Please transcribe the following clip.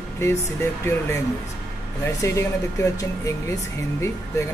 Please select your language. Right সাইডে এখানে দেখতে পাচ্ছেন ইংলিশ, হিন্দি। তো এখানে।